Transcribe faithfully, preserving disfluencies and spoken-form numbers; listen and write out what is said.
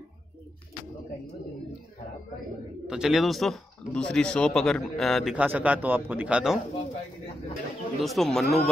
तो चलिए दोस्तों, दूसरी शॉप अगर दिखा सका तो आपको दिखाता हूँ। दोस्तों मन्नू।